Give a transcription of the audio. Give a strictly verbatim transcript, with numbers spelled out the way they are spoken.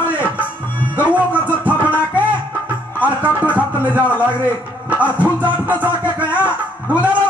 गौओं का जत्था बना के और काटर खातर ले जाने लग रहे और फुल जाट ने जाके गया बोला।